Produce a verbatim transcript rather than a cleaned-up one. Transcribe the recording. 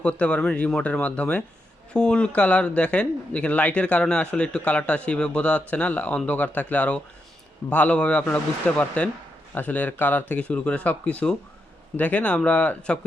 করতে পারবেন রিমোটের মাধ্যমে। ফুল কালার দেখেন, এখানে লাইটের কারণে আসলে একটু কালারটা সেইভাবে বোঝা যাচ্ছে না, অন্ধকার থাকলে আরও ভালোভাবে আপনারা বুঝতে পারতেন। আসলে এর কালার থেকে শুরু করে সব কিছু দেখেন, আমরা সব।